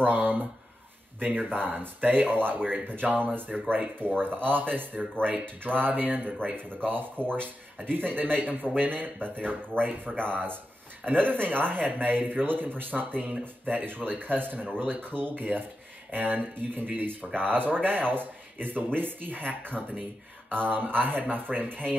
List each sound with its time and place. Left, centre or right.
0.0 s speech: right